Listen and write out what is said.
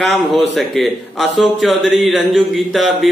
काम हो सके। अशोक चौधरी, रंजू गीता,